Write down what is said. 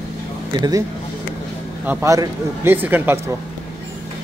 என்னது? பாரு, பிளேஸ் இருக்கான்னு பார்த்துட்டு வா.